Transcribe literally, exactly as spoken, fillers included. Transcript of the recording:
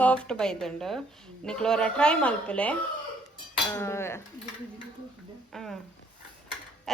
Soft ಬೈದುಂಡು. ನಿಕ್ಲೋರ try ಮಲ್ಪುಲೆ. ಹಾಂ.